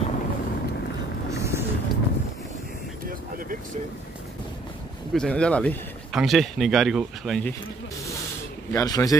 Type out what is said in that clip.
गोजान जालालै, थांसै नै गारिखौ सालायनोसै, गारि सालायनोसै।